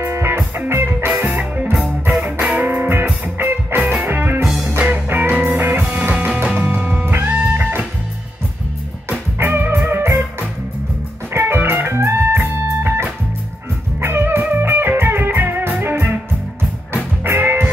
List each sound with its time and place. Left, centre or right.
0.0 s music: right
2.4 s music: right
9.4 s music: right
11.3 s music: right
17.2 s music: right